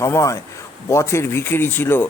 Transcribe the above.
সময় পথের ভিখিরি ছিল।